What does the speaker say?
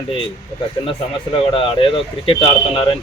ఒక చిన్న సమస్యలో కూడా ఆడేదో క్రికెట్ ఆడుతున్నారని.